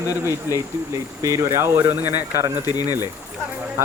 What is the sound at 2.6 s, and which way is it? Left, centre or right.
Speech, left.